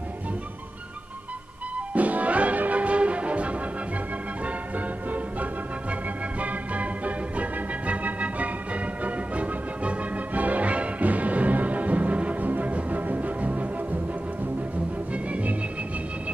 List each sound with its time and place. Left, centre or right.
2.0 s music: right
4.7 s organ: right
9.0 s music: right